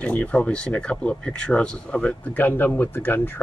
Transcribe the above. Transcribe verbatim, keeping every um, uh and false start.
And you've probably seen a couple of pictures of it, the Gundam with the gun truck.